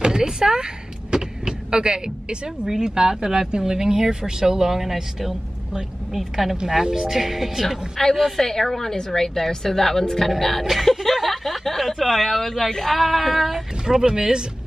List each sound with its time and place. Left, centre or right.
0.0 s door: centre
1.1 s a woman's voice: centre
8.0 s a woman's voice: centre
13.8 s speech: centre